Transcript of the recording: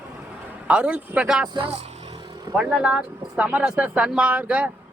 அருள் பிரகாச வள்ளலார் சமரச சன்மார்க்க.